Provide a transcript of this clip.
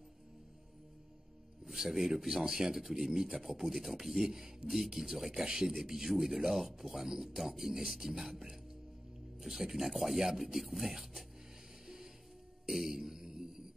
Vous savez, le plus ancien de tous les mythes à propos des Templiers dit qu'ils auraient caché des bijoux et de l'or pour un montant inestimable. Ce serait une incroyable découverte. Et